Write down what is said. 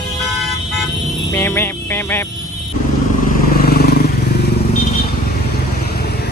Pep.